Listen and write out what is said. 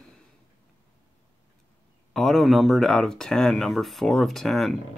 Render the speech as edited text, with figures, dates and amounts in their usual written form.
Auto numbered out of 10, number 4 of 10.